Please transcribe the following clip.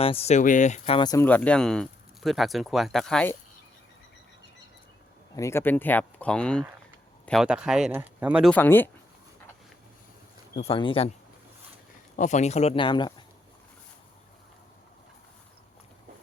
Survey พามาสำรวจเรื่องพืชผักสวนครัวตะไคร้ อันนี้ก็เป็นแถบของ แถวตะไคร้นะแล้วมาดูฝั่งนี้ ดูฝั่งนี้กัน อ๋อฝั่งนี้เขารดน้ำแล้ว